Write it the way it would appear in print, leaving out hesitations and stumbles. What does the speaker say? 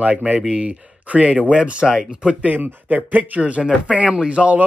Like maybe create a website and put their pictures and their families all